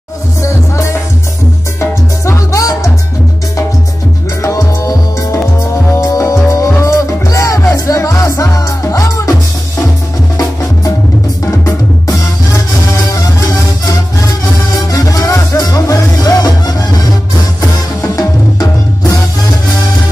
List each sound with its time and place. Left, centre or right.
0.4 s music: left
4.4 s music: left
13.1 s music: left
18.1 s music: left